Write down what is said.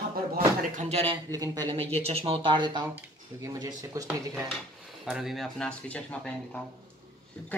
यहाँ पर बहुत सारे खंजर हैं, लेकिन पहले मैं ये चश्मा उतार देता हूँ क्योंकि मुझे इससे कुछ नहीं दिख रहा है। और अभी मैं अपना असली चश्मा पहन लेता हूँ।